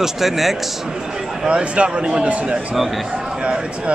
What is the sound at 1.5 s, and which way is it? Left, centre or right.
A man's voice, right.